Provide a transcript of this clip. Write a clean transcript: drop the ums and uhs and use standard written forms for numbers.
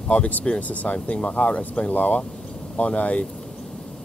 I've experienced the same thing. My heart rate's been lower on a